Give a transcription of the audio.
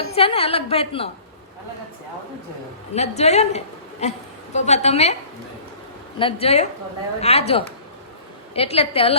છે ને અલગ ભાતનો. અલગ જ છે, આવું જોયો. નથી જોયો ને પપ્પા તમે? નથી જોયો? આ જો, એટલે જ તે અલગ.